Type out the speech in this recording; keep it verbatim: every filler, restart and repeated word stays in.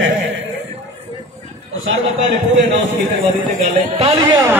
Sir मैं पहले पूरे अनाउंस कीते वाली ते गल है। तालियां।